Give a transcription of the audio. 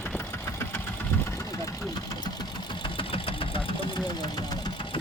கட்ட முடியாது அதனால.